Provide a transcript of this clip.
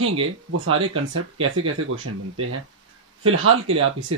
देखेंगे वो सारे कंसेप्ट कैसे कैसे क्वेश्चन बनते हैं। फिलहाल के लिए आप इसे।